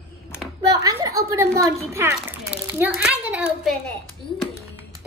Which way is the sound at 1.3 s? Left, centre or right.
Centre.